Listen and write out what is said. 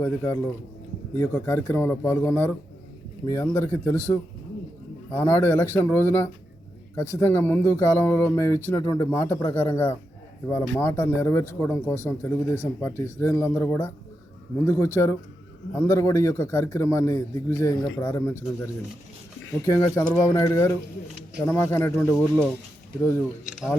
అధికారులు ఈ యొక్క కార్యక్రమంలో పాల్గొన్నారు. మీ అందరికీ తెలుసు, ఆనాడు ఎలక్షన్ రోజున ఖచ్చితంగా ముందు కాలంలో మేము ఇచ్చినటువంటి మాట ప్రకారంగా ఇవాళ మాట నెరవేర్చుకోవడం కోసం తెలుగుదేశం పార్టీ శ్రేణులందరూ కూడా ముందుకు వచ్చారు. అందరూ కూడా ఈ యొక్క కార్యక్రమాన్ని దిగ్విజయంగా ప్రారంభించడం జరిగింది. ముఖ్యంగా చంద్రబాబు నాయుడు గారు పెనుమాక అనేటువంటి ఊరిలో ఈరోజు.